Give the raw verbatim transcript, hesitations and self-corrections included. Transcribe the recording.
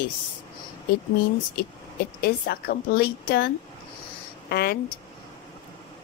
It means it, it is a complete turn and.